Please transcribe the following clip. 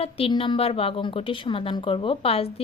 3 নম্বর ভাগ অঙ্কটি সমাধান করব। 5 দিয়ে।